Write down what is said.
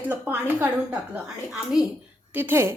पाणी काढून टाकलं आणि आम्ही तिथे.